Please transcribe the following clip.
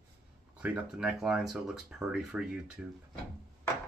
Clean up the neckline so it looks pretty for YouTube.